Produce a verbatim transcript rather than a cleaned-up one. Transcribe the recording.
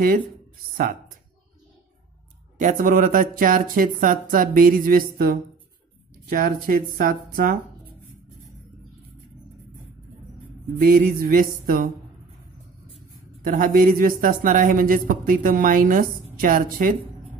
छेद सात. त्याचबरोबर आता चार छेद सातचा बेरीज व्यस्त, चार छेद सातचा बेरीज व्यस्त, तर हा बेरीज व्यस्त असणार आहे म्हणजेच फक्त इथं मायनस चार छेद.